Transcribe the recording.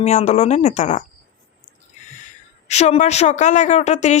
আন্দোলনের নেতারা। সোমবার সকাল 11টা 30।